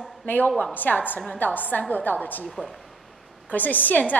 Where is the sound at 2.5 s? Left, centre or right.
Centre.